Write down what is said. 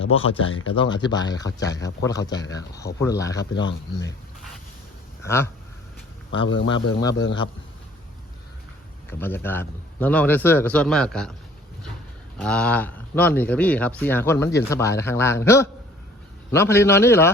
บ่เข้าใจก็ต้องอธิบายให้เข้าใจครับ คนเข้าใจก็ขอบคุณหลายๆครับพี่น้องนี่ อ่ะ มาเบิงมาเบิงมาเบิงครับ กับบรรยากาศน้องๆแดนเซอร์ก็ส่วนมากกะ นอนนี่ก็มีครับสี่ห้าคนมันเย็นสบายนะข้างล่างเฮ้ย น้องผลิตนอนนี่เหรอ